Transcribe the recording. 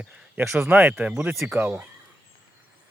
Якщо знаєте, буде цікаво.